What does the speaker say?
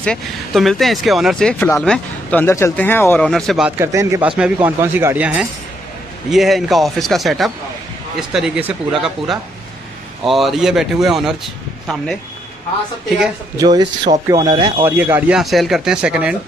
से। तो मिलते हैं इसके ऑनर से फ़िलहाल में, तो अंदर चलते हैं और ऑनर से बात करते हैं इनके पास में अभी कौन कौन सी गाड़ियां हैं। ये है इनका ऑफिस का सेटअप इस तरीके से पूरा का पूरा, और ये बैठे हुए ऑनर सामने, ठीक है, जो इस शॉप के ऑनर हैं और ये गाड़ियाँ सेल करते हैं सेकंड हैंड।